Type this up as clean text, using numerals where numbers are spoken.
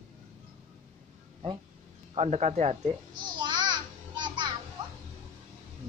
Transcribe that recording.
Kok dekati adik? Iya, ya takut.